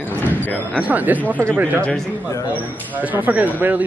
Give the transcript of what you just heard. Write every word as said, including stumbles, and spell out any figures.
Yeah. I'm telling this motherfucker better drop. Jersey? This motherfucker is barely.